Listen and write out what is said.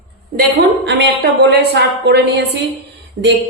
দেখুন, আমি একটা বলে সার্ভ করে নিয়েছি। দেখতে।